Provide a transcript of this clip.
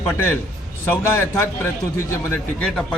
પટેલ સૌના યથાર્થ પ્રયત્નોથી જે મને ટિકિટ અપાવી.